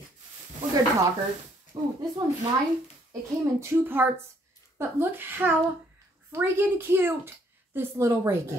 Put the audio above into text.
We're good talkers. Ooh, this one's mine. It came in two parts, but look how freaking cute this little rake